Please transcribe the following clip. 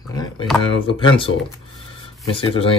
All right, we have a pencil. Let me see if there's any.